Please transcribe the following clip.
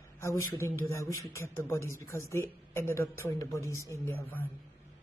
I wish we didn't do that. I wish we kept the bodies because they ended up throwing the bodies in their van.